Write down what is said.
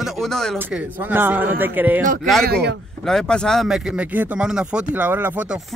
Uno de los que son así. No, no te creo. No creo yo. Largo. La vez pasada me quise tomar una foto y la hora de la foto.